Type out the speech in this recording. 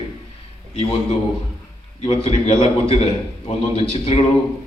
ಈ ಒಂದು ಇವತ್ತು ನಿಮಗೆಲ್ಲ ಗೊತ್ತಿದೆ, ಒಂದೊಂದು ಚಿತ್ರಗಳು.